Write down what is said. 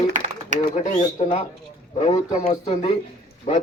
నేను ఒకటే చెప్తున్నా, ప్రభుత్వం వస్తుంది.